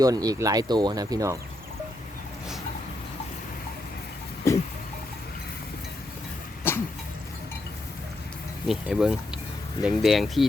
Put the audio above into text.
ยนต์อีกหลายตัวนะพี่น้อง นี่ให้เบิ้ง แดงๆที่